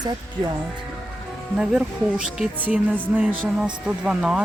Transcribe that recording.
55. На верхушки ціни знижено 112.